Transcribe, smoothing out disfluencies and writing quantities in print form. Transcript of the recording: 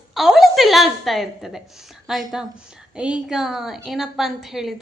ಅವಳದ್ದೆಲ್ಲ ಆಗ್ತಾ ಇರ್ತದೆ, ಆಯಿತಾ? ಈಗ ಏನಪ್ಪ ಅಂತ ಹೇಳಿದರೆ.